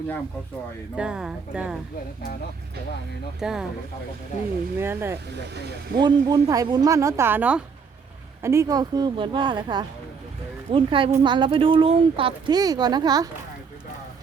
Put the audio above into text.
ยามเขาซอยเนาะ จ้าจ้า ด้วยนะตาเนาะจะว่าไงเนาะ จ้า นี่แม่นแหละ บุญไผ่บุญมั่นเนาะตาเนาะ อันนี้ก็คือเหมือนว่าแหละค่ะ บุญใครบุญมันเราไปดูลุงปรับที่ก่อนนะคะ